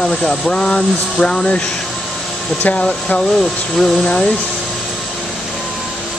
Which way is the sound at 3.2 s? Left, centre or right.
Centre.